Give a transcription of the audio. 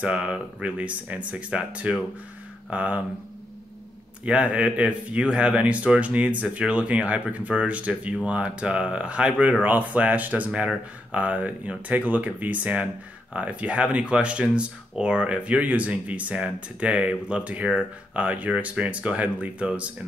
Release in 6.2. Yeah, if you have any storage needs, if you're looking at hyperconverged, if you want a hybrid or all flash, doesn't matter, take a look at vSAN. If you have any questions or if you're using vSAN today, we'd love to hear your experience. Go ahead and leave those in